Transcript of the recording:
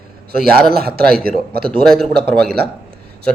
So ಯಾರೆಲ್ಲ ಹತ್ತಿರ ಇದ್ದೀರೋ ಮತ್ತು ದೂರ ಇದ್ದರೂ ಕೂಡ ಪರವಾಗಿಲ್ಲ. ಸೊ.